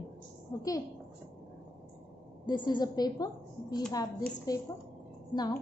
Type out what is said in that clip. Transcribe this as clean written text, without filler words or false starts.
Okay, this is a paper. We have this paper. Now